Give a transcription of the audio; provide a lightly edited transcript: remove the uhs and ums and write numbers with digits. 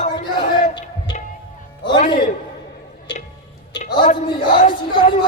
आहे आणि आज मी या शिकारी.